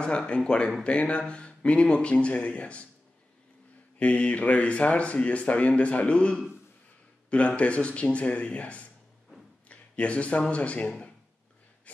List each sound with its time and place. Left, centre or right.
0.0 s speech: left
4.0 s speech: left
9.7 s a sound: left
10.5 s speech: left